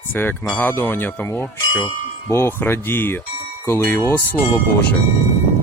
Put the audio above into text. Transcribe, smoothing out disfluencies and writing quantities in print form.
Це як нагадування тому, що Бог радіє, коли Його Слово Боже.